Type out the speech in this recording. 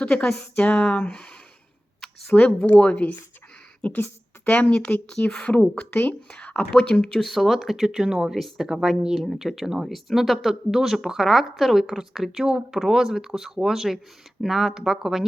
Тут якась сливовість, якісь темні такі фрукти, а потім солодка тютюновість, така ванільна тютюновість. Ну, тобто дуже по характеру і по розкриттю, по розвитку схожий на Tobacco.